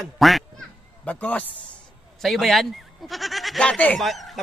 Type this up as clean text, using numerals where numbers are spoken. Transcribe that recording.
Bagkos. Sa'yo ba yan? Dati.